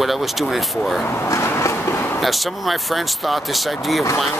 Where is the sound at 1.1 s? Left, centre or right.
Left.